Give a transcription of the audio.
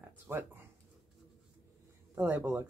That's what the label looks.